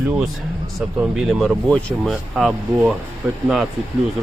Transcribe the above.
з автомобілями робочими або 15.